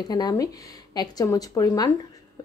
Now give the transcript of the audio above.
এখানে আমি 1 চামচ পরিমাণ